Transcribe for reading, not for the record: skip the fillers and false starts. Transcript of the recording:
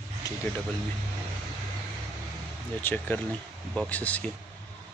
ठीक है, डबल में। ये चेक कर लें बॉक्सेस के।